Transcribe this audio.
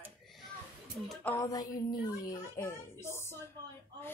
And all that you need is